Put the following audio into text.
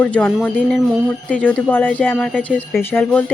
ওর জন্মদিনের মুহূর্তে যদি বলা যায় আমার কাছে স্পেশাল বলতে।